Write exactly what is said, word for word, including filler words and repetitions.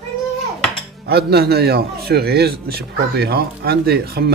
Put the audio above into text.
عندنا هنايا cerise نشبحو بها. عندي خمارة.